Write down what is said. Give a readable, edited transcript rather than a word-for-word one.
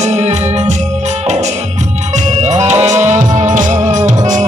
Ram.